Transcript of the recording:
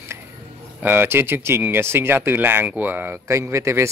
Trên chương trình Sinh ra từ làng của kênh VTV.